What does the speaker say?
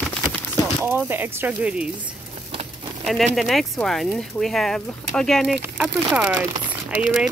So all the extra goodies. And then the next one, we have organic apricots. Are you ready?